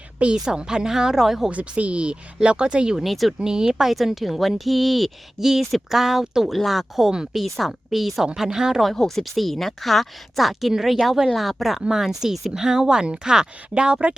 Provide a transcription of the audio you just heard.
ปี 2564 แล้วก็จะอยู่ในจุดนี้ไปจนถึงวันที่ 29 ตุลาคม ปี 2564 นะคะ จะกินระยะเวลาประมาณ 45 วันค่ะ ดาวพระ